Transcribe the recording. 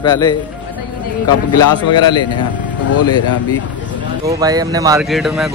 पहले कप गिलास वगैरह लेने हैं तो वो ले रहे हैं अभी। तो भाई हमने मार्केट में।